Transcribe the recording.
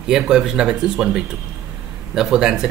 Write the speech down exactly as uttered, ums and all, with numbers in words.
Here coefficient of x is one by two. Therefore the answer